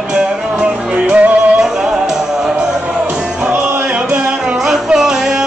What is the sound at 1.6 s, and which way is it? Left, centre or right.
Music, centre.